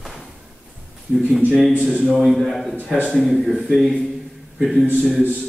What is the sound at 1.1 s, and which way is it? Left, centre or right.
Speech, centre.